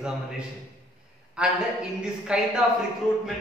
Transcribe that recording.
Examination. And in this kind of recruitment.